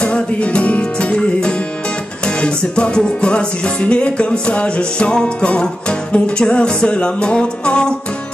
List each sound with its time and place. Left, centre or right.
0.0 s music: left